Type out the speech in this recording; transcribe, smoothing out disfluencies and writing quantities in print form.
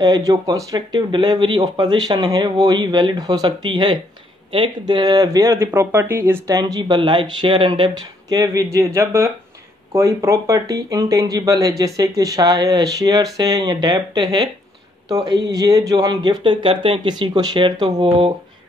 जो constructive delivery of possession है वो ही वैलिड हो सकती है। एक where the property is tangible like share and debt, के जब कोई प्रॉपर्टी इंटेंजिबल है जैसे कि शेयर्स है या डेप्ट है, तो ये जो हम गिफ्ट करते हैं किसी को शेयर, तो वो